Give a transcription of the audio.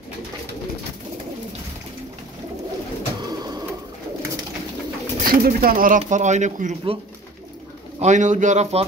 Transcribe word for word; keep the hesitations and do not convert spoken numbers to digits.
Şurada bir tane Arap var, ayna kuyruklu. Aynalı bir Arap var.